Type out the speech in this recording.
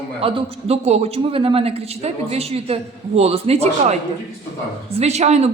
А до кого? Чому ви на мене кричите, підвищуєте голос? Не тікайте. Ваші будуть якісь питання? Звичайно.